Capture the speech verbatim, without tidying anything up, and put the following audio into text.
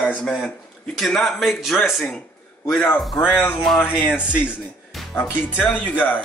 Guys, man, you cannot make dressing without Grandma Hand seasoning. I keep telling you guys.